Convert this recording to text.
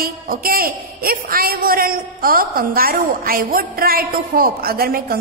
Okay, if I were a kangaroo, I would try to hop. अगर मैं